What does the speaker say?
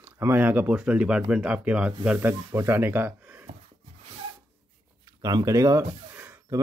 हमारे यहाँ का पोस्टल डिपार्टमेंट आपके वहाँ घर तक पहुँचाने का काम करेगा। तो।